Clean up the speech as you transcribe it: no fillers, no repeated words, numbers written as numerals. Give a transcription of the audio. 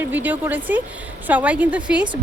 Video করেছি, সবাই কিন্তু ফিক্সড।